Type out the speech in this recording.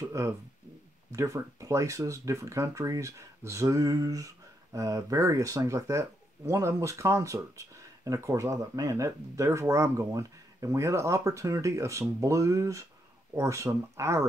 Of different places, different countries, zoos, various things like that. One of them was concerts. And of course, I thought, man, there's where I'm going. And we had an opportunity of some blues or some Irish.